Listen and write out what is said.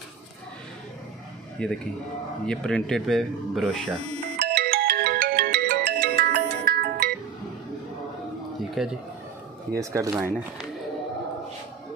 ये देखें, ये प्रिंटेड पे ब्रोशा, ठीक है जी। ये इसका डिज़ाइन है।